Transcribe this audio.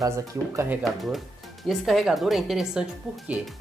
Traz aqui o carregador. E esse carregador é interessante porque